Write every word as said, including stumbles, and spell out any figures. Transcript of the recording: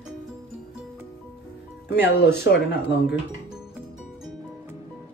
I mean, a little shorter, not longer.